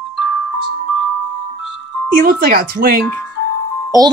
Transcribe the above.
He looks like a twink. Old.